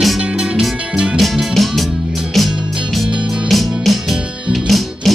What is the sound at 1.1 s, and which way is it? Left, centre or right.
Music, centre.